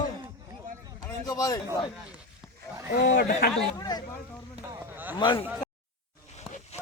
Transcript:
Mann.